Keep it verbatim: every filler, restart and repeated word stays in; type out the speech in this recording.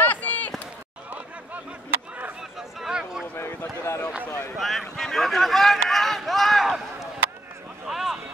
Omöjligt att det där är offside.